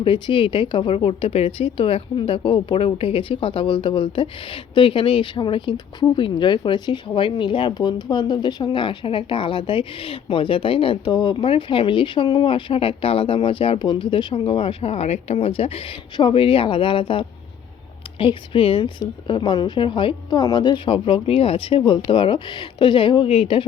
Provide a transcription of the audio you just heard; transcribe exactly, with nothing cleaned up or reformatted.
ঘুরেছি, এইটাই কভার করতে পেরেছি। তো এখন দেখো ওপরে উঠে গেছি কথা বলতে বলতে। তো এখানে এসে আমরা কিন্তু খুব এনজয় করেছি সবাই মিলে। আর বন্ধু বান্ধবদের সঙ্গে আসার একটা আলাদাই মজা, তাই না? তো মানে ফ্যামিলির সঙ্গেও আসার একটা আলাদা মজা, আর বন্ধুদের সঙ্গেও আসার আরেকটা মজা। সবেরই আলাদা আলাদা এক্সপিরিয়েন্স মানুষের হয়। তো আমাদের সব রকমই আছে বলতে পারো। তো যাই হোক, এইটা।